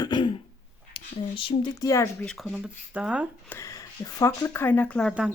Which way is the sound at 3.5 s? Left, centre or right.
Left.